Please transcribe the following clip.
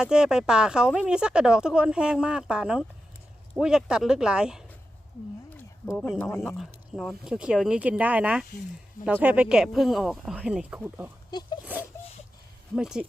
เจ้ไปป่าเขาไม่มีสักกระดอกทุกคนแห้งมากป่านั้นอุ้ยอยากตัดลึกหลาย โอ้มันนอนเนาะนอนเขียวๆอย่างนี้กินได้นะ เราแค่ไปแกะพึ่งออกเอาให้ไหนขูดออกมาจิ